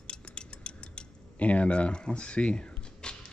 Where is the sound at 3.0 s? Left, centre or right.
Centre.